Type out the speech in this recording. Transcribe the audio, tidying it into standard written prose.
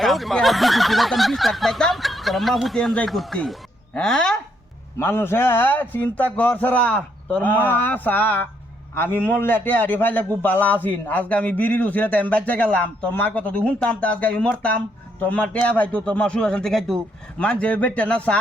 2 কোটি পাইতাম, 20 লাখ পাইতাম, তোর মা ফুতে এনজয় করতি। হ্যাঁ, মানুষে চিন্তা কর সারা, তোর মা চা আমি মরলে টেয়ারি ফাইলে খুব ভালো আছিন। আজকে আমি বিড়ির উচিলে আমি বাচ্চা গেলাম, তোর মা কথা তুই শুনতাম, তা আজকে আমি মরতাম। তোর মা টেয়া পাইতো, তোর মা সুভাষান্তি খাইতো, মানুষের বেটে না চা।